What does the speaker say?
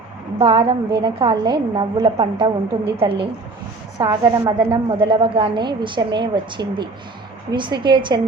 భారం వెనకాలే నవ్వుల పంట ఉంటుంది తల్లి. సాగర మధనం మొదలవగానే విషమే వచ్చింది. విసుగే.